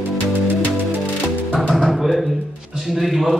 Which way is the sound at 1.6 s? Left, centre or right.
Centre.